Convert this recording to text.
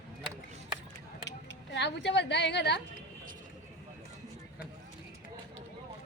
రా బుచ్చబద్దా ఏం కదా.